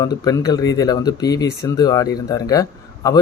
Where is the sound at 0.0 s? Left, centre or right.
Centre.